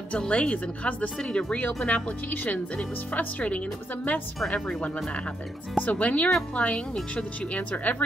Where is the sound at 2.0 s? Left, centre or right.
Left.